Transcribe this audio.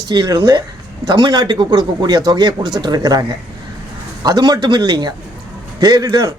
ஜிஎஸ்டியிலிருந்து தமிழ்நாட்டுக்கு கொடுக்கக்கூடிய தொகையை கொடுத்துட்டு இருக்கிறாங்க. அது மட்டும் இல்லைங்க, பேரிடர்.